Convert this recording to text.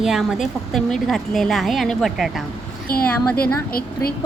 यामध्ये फक्त मीठ घातलेलं आहे आणि बटाटा. यामध्ये ना एक ट्रिक.